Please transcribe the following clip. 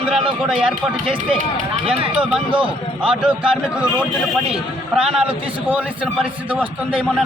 ఆంధ్రాలో కూడా ఏర్పాటు చేస్తే ఎంతో మందో ఆటో కార్మికులు రోడ్డును పడి ప్రాణాలు తీసుకోవాల్సిన పరిస్థితి వస్తుందేమోనని.